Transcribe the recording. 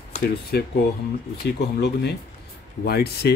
फिर उसी को हम लोग ने वाइट से।